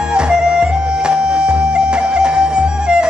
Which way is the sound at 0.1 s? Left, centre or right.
Centre.